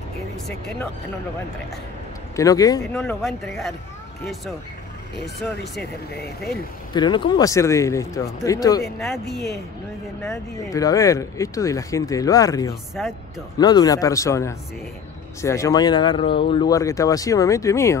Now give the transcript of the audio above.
Que dice que no lo va a entregar. ¿Que no qué? Que no lo va a entregar. Que eso dice de él. Pero no, ¿cómo va a ser de él esto? Esto no es de nadie, no es de nadie. Pero a ver, esto es de la gente del barrio. Exacto. No de una persona. Sí. O sea, yo mañana agarro un lugar que está vacío, me meto y es mío.